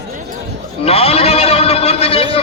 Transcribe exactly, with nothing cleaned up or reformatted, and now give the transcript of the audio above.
నాలుగవ రౌండ్ పూర్తి.